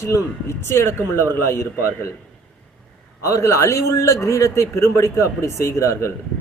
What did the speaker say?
இச்சையடக்கம் உள்ளவர்களாய் இருப்பார்கள். அவர்கள் அழிவுள்ள கிரீடத்தை பெறும்படிக்கு அப்படி செய்கிறார்கள்.